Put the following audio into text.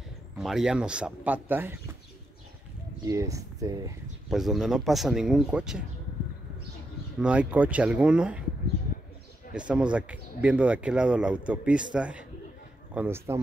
Mariano Zapata. Y pues donde no pasa ningún coche. No hay coche alguno. Estamos viendo de aquel lado la autopista. Cuando estamos